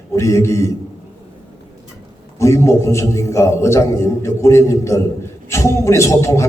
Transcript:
우리 여기 구인모 군수님과 의장님, 군의원님들 충분히 소통하면.